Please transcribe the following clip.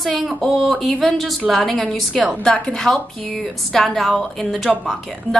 Or even just learning a new skill that can help you stand out in the job market.